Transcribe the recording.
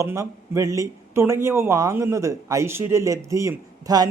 സ്വർണം, വെള്ളി തുടങ്ങിയവ വാങ്ങുന്നത് ഐശ്വര്യലബ്ധിയും ധന.